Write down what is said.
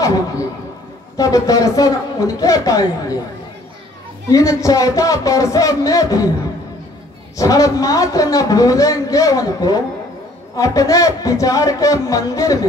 होंगे तब दर्शन उनके पाएंगे। इन 14 वर्षों में भी हम क्षण मात्र न भूलेंगे उनको, अपने विचार के मंदिर में।